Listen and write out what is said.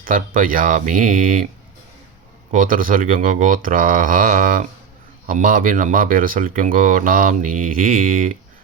தர்ப்பயாமி. கோத்திர சொல்லிக்கோங்க. கோத்ராஹ. அம்மாவின் அம்மா பேரை சொல்லிக்கோங்கோ. நாம் நீஹி.